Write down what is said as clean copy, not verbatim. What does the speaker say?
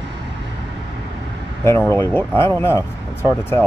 They don't really look, I don't know. It's hard to tell.